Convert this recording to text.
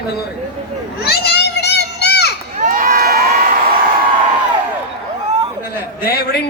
ഉണ്ടല്ലേ? ദേ ഇവിടെ.